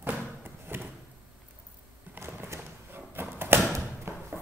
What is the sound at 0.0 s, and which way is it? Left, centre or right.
Thump, right.